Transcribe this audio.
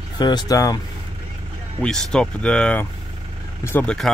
First, we stop the car.